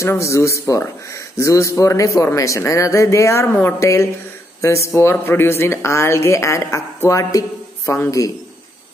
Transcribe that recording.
Of zoospore. സൂസ്പോറിന്റെ formation, അതിനകത്ത് they are motile spore produced in algae and aquatic fungi.